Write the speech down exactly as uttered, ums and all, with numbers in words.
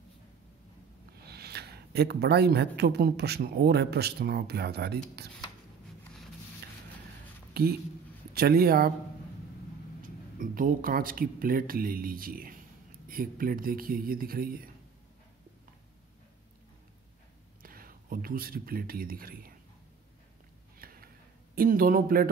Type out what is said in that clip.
एक बड़ा ही महत्वपूर्ण प्रश्न और है पृष्ठ तनाव पर आधारित कि चलिए आप दो कांच की प्लेट ले लीजिए। एक प्लेट देखिए ये दिख रही है और दूसरी प्लेट ये दिख रही है। इन दोनों प्लेटों।